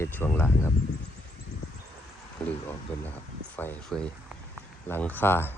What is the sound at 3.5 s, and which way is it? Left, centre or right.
Speech, centre.